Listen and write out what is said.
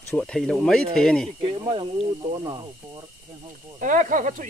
Chhuah theih loh mai thei a ni. Keh mai ang u tawna. E kha kha chu.